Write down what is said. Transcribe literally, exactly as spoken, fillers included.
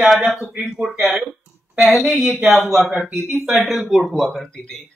आज आप supreme court कह रहे हो, पहले ये क्या हुआ करती थी, फेडरल कोर्ट हुआ करती थी।